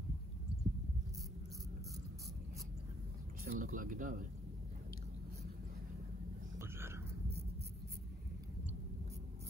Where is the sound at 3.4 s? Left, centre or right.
Right.